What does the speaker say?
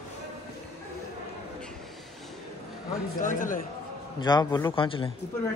कहाँ चले? जहाँ बोलो कहाँ चले?